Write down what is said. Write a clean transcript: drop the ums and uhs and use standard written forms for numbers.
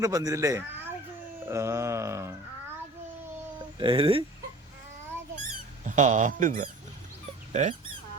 പന്തിരല്ലേ? ആ, ഏത് ആടുന്ന? ഏ?